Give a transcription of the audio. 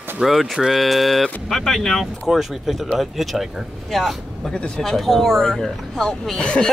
Road trip. Bye-bye now. Of course, we picked up a hitchhiker. Yeah. Look at this hitchhiker right here. Help me.